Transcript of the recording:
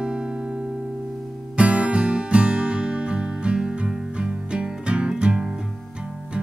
(no speech)